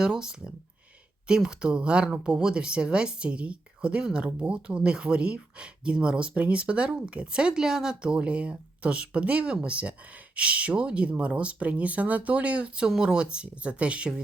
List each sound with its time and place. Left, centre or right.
0.0 s speech: centre